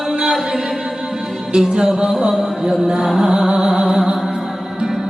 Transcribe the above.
나를 잊어버렸나.